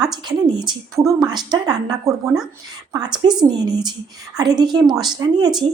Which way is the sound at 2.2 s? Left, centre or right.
Centre.